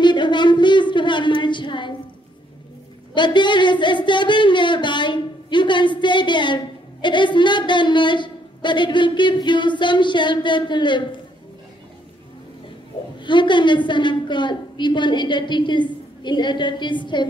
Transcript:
Need a warm place to have my child. But there is a stable nearby. You can stay there. It is not that much, but it will give you some shelter to live. How can the Son of God be born in a dirty stable?